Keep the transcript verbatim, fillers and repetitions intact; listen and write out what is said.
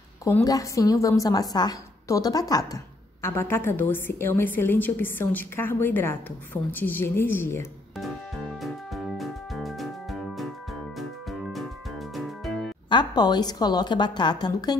Com um garfinho, vamos amassar toda a batata. A batata doce é uma excelente opção de carboidrato, fonte de energia. Após, coloque a batata no cantinho.